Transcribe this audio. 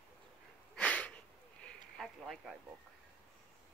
Ek like daai bok.